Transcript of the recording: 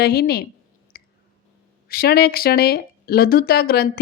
રહીને ક્ષણે ક્ષણે લઘુતા ગ્રંથિ.